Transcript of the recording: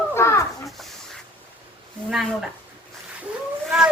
หนูนั่งลูกอ่ะ.